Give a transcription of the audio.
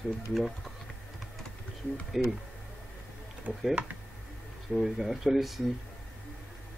So block 2A. Okay, so you can actually see.